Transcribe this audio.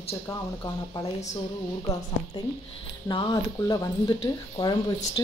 வச்சுருக்கான். அவனுக்கான பழைய சோறு, ஊறுகாய் சம்திங். நான் அதுக்குள்ளே வந்துட்டு குழம்பு வச்சுட்டு.